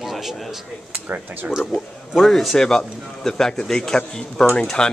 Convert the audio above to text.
Possession is. Great, thanks, sir. What did it say about the fact that they kept burning time?